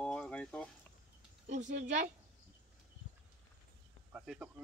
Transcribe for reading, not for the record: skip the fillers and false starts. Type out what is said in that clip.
Ganito. Sir Jai. Kasi ito.